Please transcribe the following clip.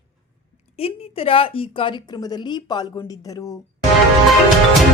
ಇನ್ನಿತರ ಈ ಕಾರ್ಯಕ್ರಮದಲ್ಲಿ ಪಾಲ್ಗೊಂಡಿದ್ದರು.